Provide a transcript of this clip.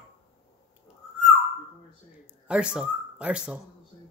Ursel, Ursel.